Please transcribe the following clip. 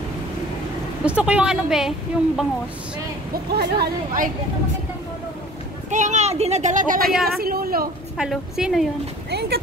Gusto ko yung ano be, yung bangos. Buko halo-halo. Ay, kaya nga, dinadala-dala nila si Lolo. Halo, sino yun? Ayun.